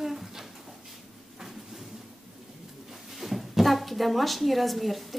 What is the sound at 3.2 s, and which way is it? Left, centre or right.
A woman's voice, centre.